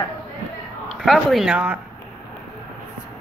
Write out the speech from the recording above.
Probably not.